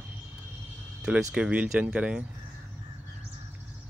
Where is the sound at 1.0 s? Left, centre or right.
Centre.